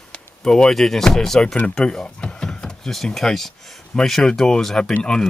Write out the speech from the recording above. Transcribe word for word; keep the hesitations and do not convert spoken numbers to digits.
But what I did instead is open the boot up, just in case. Make sure the doors have been unlocked.